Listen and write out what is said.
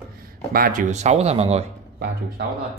3,6 triệu thôi mọi người, 3,6 triệu thôi.